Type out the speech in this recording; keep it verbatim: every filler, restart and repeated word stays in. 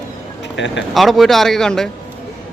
അവിടെ പോയിട്ട് ആരൊക്കെ കണ്ട്?